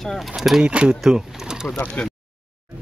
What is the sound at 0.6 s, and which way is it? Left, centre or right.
Speech, centre.